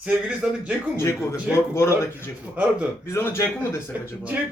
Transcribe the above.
Sevgilisinin adı Ceku muydu? Ceku, Gora'daki Ceku. Pardon. Biz ona Ceku mu desek acaba? Ceku.